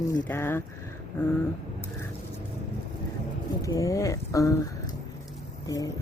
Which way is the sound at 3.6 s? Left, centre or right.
Centre.